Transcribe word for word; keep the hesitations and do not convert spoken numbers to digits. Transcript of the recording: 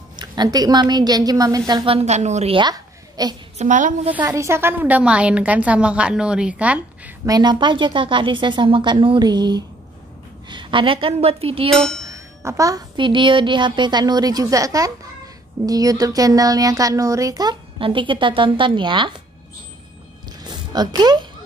Nanti Mami janji Mami telepon Kak Nuri ya. Eh, semalam Kakak Risa kan udah main kan sama Kak Nuri kan? Main apa aja Kakak Risa sama Kak Nuri? Ada kan buat video apa? Video di H P Kak Nuri juga kan? Di YouTube channelnya Kak Nuri kan? Nanti kita tonton ya. Oke?